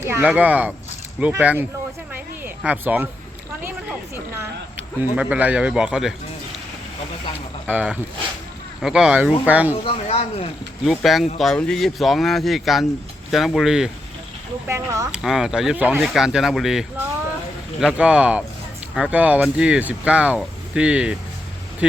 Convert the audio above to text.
แล้วก็ลูแปง โลใช่ไหมพี่ 52 ตอนนี้มัน60นะ ไม่เป็นไรอย่าไปบอกเขาดิ เขาไม่สั่งหรอกครับ เออแล้วก็ไอ้รูแปง รูแปงต่อยวันที่22นะที่กาญจนบุรี ลูกแปงเหรอ ต่อย22ที่กาญจนบุรี เหรอ แล้วก็วันที่19ที่